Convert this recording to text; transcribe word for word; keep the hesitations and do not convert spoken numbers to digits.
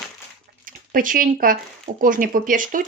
Печенька у кожній по п'ять штучок.